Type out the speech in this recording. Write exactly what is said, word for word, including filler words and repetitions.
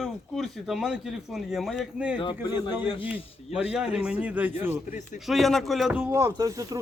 В курсі, там в мене телефон є, маякни, тільки Да, блін, а я заздалегідь. ж- я ж три Мар'яні, мені дай цього. я ж три Що я наколядував, це все трохи.